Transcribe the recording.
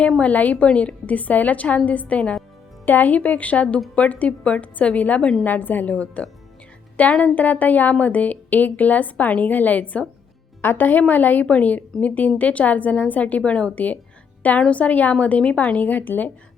हे मलाई पनीर दिसायला छान दिसतंय ना, त्याहीपेक्षा दुप्पट तिप्पट चवीला भन्नाट झालं होतं. त्यानंतर आता यामध्ये 1 ग्लास पाणी घालायचं. आता हे मलाई पनीर मी 3 ते 4 जणांसाठी बनवते, त्यानुसार यामध्ये मी पाणी घातले.